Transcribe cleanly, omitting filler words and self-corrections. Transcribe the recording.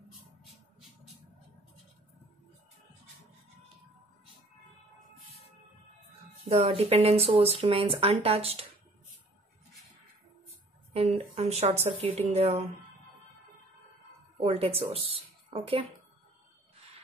The dependent source remains untouched, and I'm short circuiting the voltage source. Okay.